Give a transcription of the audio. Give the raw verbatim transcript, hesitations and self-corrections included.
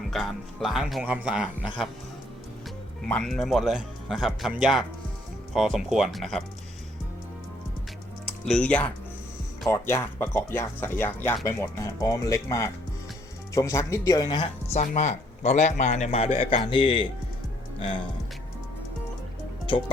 ำการล้างทำความสะอาดนะครับ มันไปหมดเลยนะครับทำยาก พอสมควรนะครับ หรือยาก ถอดยากประกอบยากใส่ยากยากไปหมดนะฮะเพราะว่ามันเล็กมาก ช่วงชักนิดเดียวเองนะฮะสั้นมากตอนแรกมาเนี่ยมาด้วยอาการที่ โช้ค